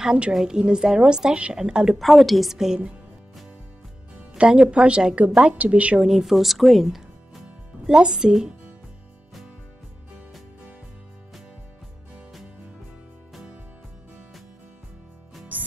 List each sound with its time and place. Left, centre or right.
0.0 s a woman's voice: centre
2.0 s a woman's voice: centre
4.4 s a woman's voice: right
6.0 s speech: centre
7.8 s a woman's voice: centre